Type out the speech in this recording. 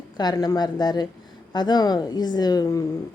காரணமாக இருந்தார். அதுவும்.